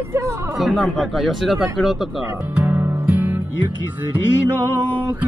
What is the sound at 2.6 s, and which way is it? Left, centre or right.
Music, right.